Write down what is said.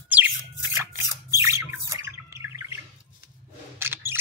(no speech)